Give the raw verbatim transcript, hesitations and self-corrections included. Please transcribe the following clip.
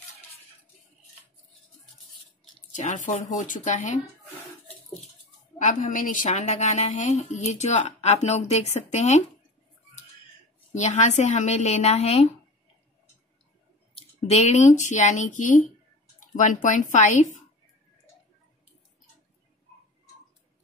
चार फोल्ड हो चुका है। अब हमें निशान लगाना है। ये जो आप नोक देख सकते हैं, यहाँ से हमें लेना है डेढ़ इंच यानी कि one point five.